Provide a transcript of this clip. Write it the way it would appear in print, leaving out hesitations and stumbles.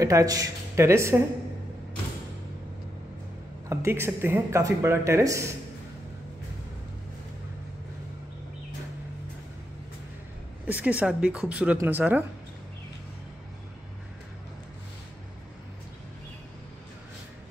Attach terrace है, आप देख सकते हैं काफ़ी बड़ा टेरेस। इसके साथ भी खूबसूरत नज़ारा।